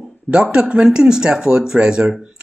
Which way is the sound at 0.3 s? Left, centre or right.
Centre.